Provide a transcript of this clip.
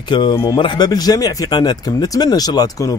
ومرحبا بالجميع في قناتكم. نتمنى ان شاء الله تكونوا.